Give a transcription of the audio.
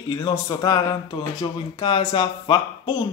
Il nostro Taranto, un gioco in casa, fa punto.